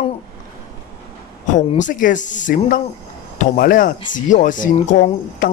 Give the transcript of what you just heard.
紅色嘅閃燈同埋咧紫外線光燈。